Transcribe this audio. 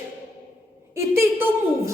І ти тому.